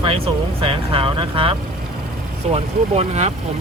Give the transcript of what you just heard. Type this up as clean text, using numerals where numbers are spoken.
ไฟสูงแสงขาวนะครับ ส่วนคู่บนครับผม